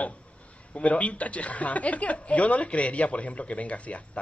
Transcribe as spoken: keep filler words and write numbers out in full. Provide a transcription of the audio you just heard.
Como Pero- vintage. Ajá. Es que Yo no le creería, por ejemplo, que venga así hasta.